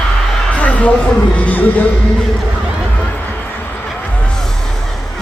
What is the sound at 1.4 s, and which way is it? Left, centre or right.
Music, left.